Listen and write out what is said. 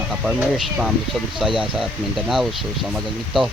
Ka-farmers from Luzon, Visayas at Mindanao. So sa umagang ito,